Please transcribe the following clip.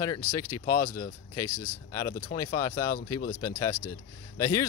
160 positive cases out of the 25,000 people that's been tested. Now here's